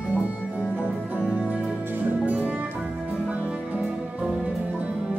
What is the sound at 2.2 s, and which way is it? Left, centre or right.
Music, right.